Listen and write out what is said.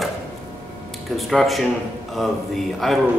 Construction of the idler